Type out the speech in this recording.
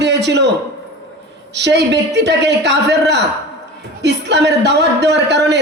দিয়েছিল, সেই ব্যক্তিটাকে কাফেররা ইসলামের দাওয়াত দেওয়ার কারণে।